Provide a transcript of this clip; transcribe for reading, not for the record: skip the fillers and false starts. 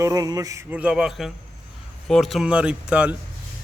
Yorulmuş. Burada bakın. Hortumlar iptal.